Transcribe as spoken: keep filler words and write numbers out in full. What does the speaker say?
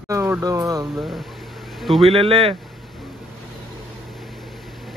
तू भी ले ले।